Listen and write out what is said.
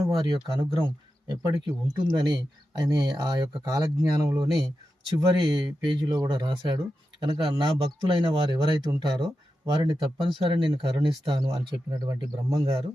వారి యొక్క అనుగ్రహం ఎప్పటికీ ఉంటుందని ఆయన ఆ యొక్క కాలజ్ఞానంలోని చివరి పేజీలో కూడా రాశాడు. కనుక నా భక్తులైన వారు ఎవరైతే ఉంటారో వారిని తప్పనిసరి నేను కరుణిస్తాను అని చెప్పినటువంటి బ్రహ్మంగారు.